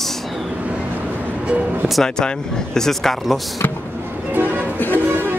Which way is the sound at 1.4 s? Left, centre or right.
Right.